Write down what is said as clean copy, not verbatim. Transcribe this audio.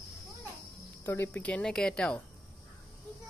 തൊടിപ്പിക്കുക. എന്നെ കേറ്റാവോ?